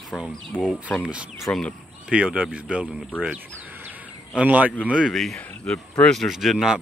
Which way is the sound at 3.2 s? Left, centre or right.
Right.